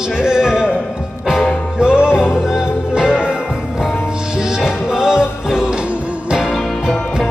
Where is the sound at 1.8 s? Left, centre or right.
Centre.